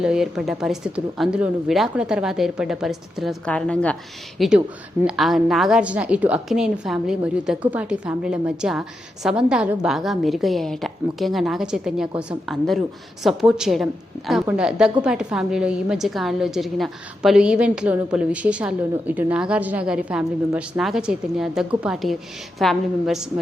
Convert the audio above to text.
ఏర్పడ్డ పరిస్థితులు, అందులోనూ విడాకుల తర్వాత ఏర్పడ్డ పరిస్థితుల కారణంగా ఇటు నాగార్జున, ఇటు అక్కినేని ఫ్యామిలీ మరియు దగ్గుబాటి ఫ్యామిలీల మధ్య సంబంధాలు బాగా మెరుగయ్యాయట. ముఖ్యంగా నాగచైతన్య కోసం అందరూ సపోర్ట్ చేయడం కాకుండా దగ్గుబాటి ఫ్యామిలీలో ఈ మధ్య కాలంలో జరిగిన పలు ఈవెంట్లోనూ పలు విశేషాల్లోనూ ఇటు నాగార్జున గారి family members, Naga Chaitanya, Daggubati family members.